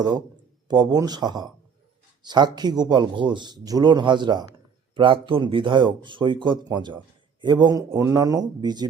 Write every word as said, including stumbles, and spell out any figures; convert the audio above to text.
পবন সাহা, সাক্ষী গোপাল ঘোষ, ঝুলন হাজরা, প্রাক্তন বিধায়ক সৈকত পাঁজা এবং অন্যান্য বিজেপি।